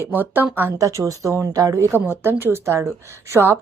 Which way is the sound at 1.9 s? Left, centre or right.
Right.